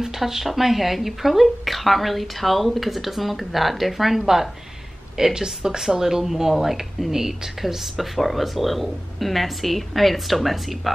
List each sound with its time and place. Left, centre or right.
0.2 s speech: centre
5.1 s speech: right
7.6 s speech: centre